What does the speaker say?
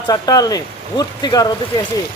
చట్టాలని పూర్తిగా రద్దు చేసి.